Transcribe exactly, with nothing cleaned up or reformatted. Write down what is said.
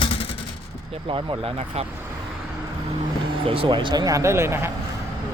เรียบร้อยหมดแล้วนะครับ สวยๆ ใช้งานได้เลยนะฮะ